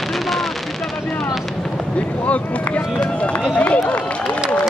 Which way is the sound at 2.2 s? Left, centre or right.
Left.